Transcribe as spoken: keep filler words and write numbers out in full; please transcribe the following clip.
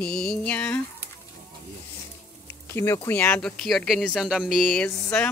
Aqui meu cunhado aqui organizando a mesa.